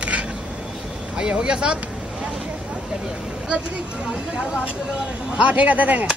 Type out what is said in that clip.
आइए, हो गया साथ। हाँ ठीक है, दे देंगे।